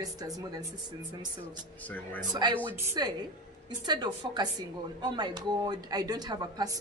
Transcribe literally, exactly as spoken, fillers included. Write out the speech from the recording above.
Investors more than citizens themselves. So I would say, instead of focusing on, oh my God, I don't have a passport.